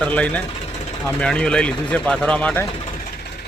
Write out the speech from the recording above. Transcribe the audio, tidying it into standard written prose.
લઈને આ મેણિયું લઈ લીધું છે પાથરવા માટે.